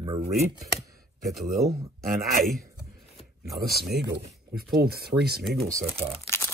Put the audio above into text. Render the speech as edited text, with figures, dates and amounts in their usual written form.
Mareep, Petilil, and another Smeargle. We've pulled 3 Smeargles so far.